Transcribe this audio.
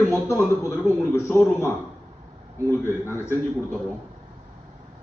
மொத்தம் வந்து பொறுத்தவரைக்கும் உங்களுக்கு ஷோரூமாக உங்களுக்கு நாங்கள் செஞ்சு கொடுத்துட்றோம்.